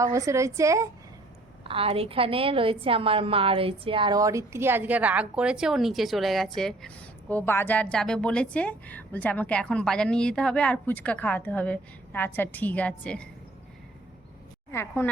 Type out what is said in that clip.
বসে রয়েছে, আর এখানে রয়েছে আমার মা রয়েছে। আর অরিত্রী আজকে রাগ করেছে, ও নিচে চলে গেছে। ও বাজার যাবে বলেছে, বলছে আমাকে এখন বাজার নিয়ে যেতে হবে আর ফুচকা খাওয়াতে হবে। আচ্ছা ঠিক আছে। এখন।